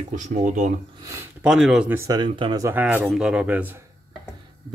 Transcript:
Módon panírozni. Szerintem ez a három darab, ez.